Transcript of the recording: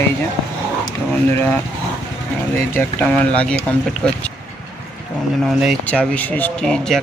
এই যে তো বন্ধুরা, আমাদের জ্যাকটা আমরা লাগিয়ে কমপ্লিট করছি। তো বন্ধুরা, আমাদের এই চাবি সুইচটি জ্যাক।